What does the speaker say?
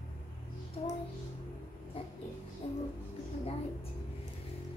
Twice. That is so night.